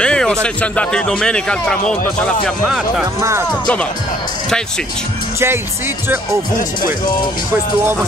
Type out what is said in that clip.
O se ci andate di domenica al tramonto c'è la fiammata. Fiammata. Insomma, c'è il Sitch. C'è il Sitch ovunque, in quest'uomo.